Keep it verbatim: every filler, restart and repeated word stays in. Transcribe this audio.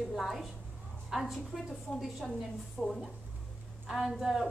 Blige, and she created a foundation named Phone. And uh,